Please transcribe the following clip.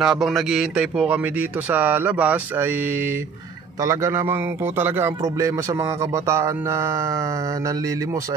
Habang naghihintay po kami dito sa labas ay talaga namang po talaga ang problema sa mga kabataan na nanlilimos.